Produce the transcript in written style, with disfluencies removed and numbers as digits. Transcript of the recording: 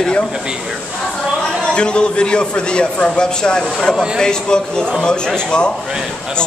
Video. To be here. Doing a little video for our website. We'll put it up on Facebook, a little promotion as well. Great. I don't.